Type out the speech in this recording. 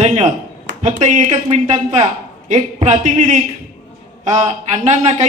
धन्यवाद. फक्त एकच मिनिटांचा एक प्रातिनिधिक अण्णांना काही.